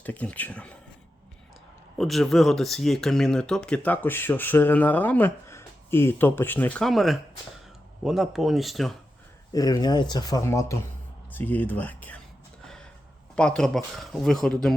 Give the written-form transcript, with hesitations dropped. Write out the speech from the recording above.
Таким чином. Отже, вигода цієї камінної топки також, що ширина рами і топочної камери, вона повністю рівняється формату цієї дверки. Патрубок виходу.